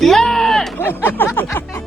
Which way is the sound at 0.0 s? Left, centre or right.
Centre.